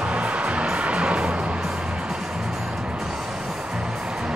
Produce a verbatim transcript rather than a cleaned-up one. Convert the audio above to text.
(no speech)